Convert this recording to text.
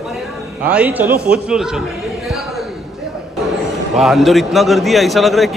हाँ ये चलो फोर्थ फ्लोर है, चलो। वाह अंदर इतना गर्दी है, ऐसा लग रहा है कि।